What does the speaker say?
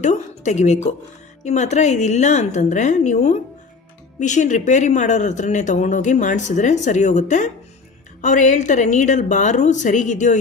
ತೆಗಿಬೇಕು. ನಿಮ್ಮ ಹತ್ರ ಇದಿಲ್ಲ ಅಂತಂದರೆ ನೀವು ಮಿಷಿನ್ ರಿಪೇರಿ ಮಾಡೋರ ಹತ್ರನೇ ತೊಗೊಂಡೋಗಿ ಮಾಡಿಸಿದ್ರೆ ಸರಿ ಹೋಗುತ್ತೆ. ಅವ್ರು ಹೇಳ್ತಾರೆ ನೀಡಲ್ ಬಾರು ಸರಿಗಿದೆಯೋ.